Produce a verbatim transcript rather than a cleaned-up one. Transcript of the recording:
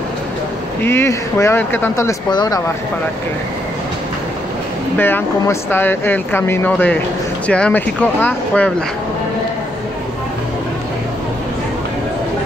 Y voy a ver qué tanto les puedo grabar para que vean cómo está el camino de Ciudad de México a Puebla.